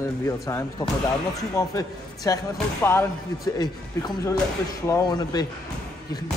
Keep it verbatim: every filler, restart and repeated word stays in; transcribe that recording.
In real time, stuff like that. I'm not too one for technical sparring. It's, it becomes a little bit slow and a bit, you can.